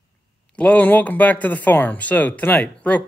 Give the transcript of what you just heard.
Hello and welcome back to the farm. So tonight, real